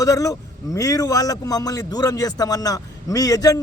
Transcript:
సోదరులు, మీరు వాళ్లకు మమ్మల్ని దూరం చేస్తామన్న మీ ఎజెండా.